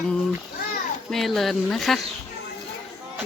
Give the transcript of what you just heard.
แม่เลินนะคะ